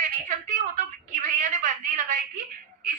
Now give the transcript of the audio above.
नहीं चलती, वो तो विक्की भैया ने बंदी लगाई थी।